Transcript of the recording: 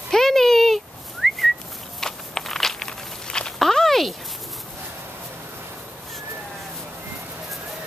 Penny! Hi!